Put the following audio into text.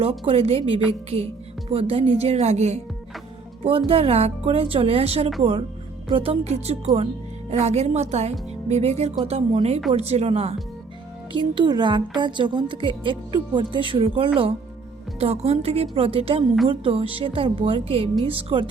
Block করে দেয় বিবেককে পদ্মা নিজের রাগে। পদ্মা রাগ করে চলে আসার পর প্রথম কিছুক্ষণ রাগের মাথায় বিবেকের কথা মনেই পড়ছিল না, কিন্তু রাগটা যখন থেকে একটু পড়তে শুরু করলো তখন থেকে প্রতিটা মুহূর্ত সে তার বরকে মিস করতে।